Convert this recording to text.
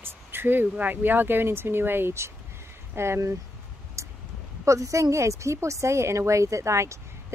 It's true, like, we are going into a new age. But the thing is, people say it in a way that, like,